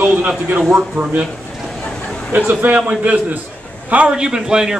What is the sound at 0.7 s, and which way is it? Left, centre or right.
Speech, right.